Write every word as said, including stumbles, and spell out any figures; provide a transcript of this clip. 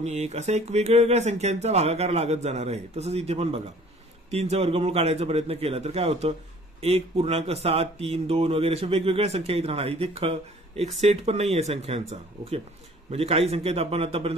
एक असं एक वेगळ्या वेगळ्या संख्यांचा भागाकार लागत जाणार आहे. तसंच इथे पण बघा, तीनचं वर्गमूळ काढायचा प्रयत्न केला तर काय होतं, एक पूर्णांक सात तीन दोन वगैरे अशा वेगवेगळ्या संख्या येत राहणार. इथे ख एक सेट पण नाही आहे संख्यांचा. ओके, म्हणजे काही संख्येत आपण आतापर्यंत.